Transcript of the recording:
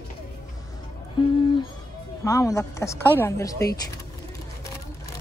Mamă, dar câtea Skylanders pe aici.